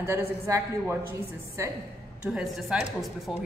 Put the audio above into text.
And that is exactly what Jesus said to his disciples before he